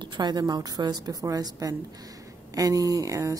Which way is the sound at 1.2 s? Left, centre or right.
Right.